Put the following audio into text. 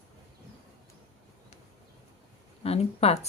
आणि 5.